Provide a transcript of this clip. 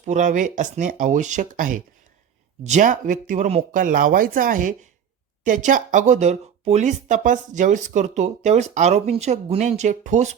पुरावे असणे आवश्यक आहे. ज्या व्यक्तीवर मोक्का लावायचा आहे त्याच्या अगोदर पोलीस तपास ज्यावेळेस करतो त्यावेळेस आरोपींच्या गुन्ह्यांचे ठोस.